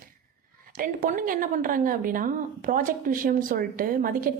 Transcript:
ரெண்டு பொண்ணுங்க என்ன பண்ணுறாங்க அப்படின்னா, ப்ராஜெக்ட் விஷயம்னு சொல்லிட்டு மதிக்கெட்டு.